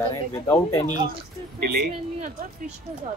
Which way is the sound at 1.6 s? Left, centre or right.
Right.